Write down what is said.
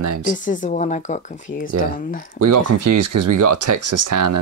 Names. This is the one I got confused on. We got confused because we got a Texas town and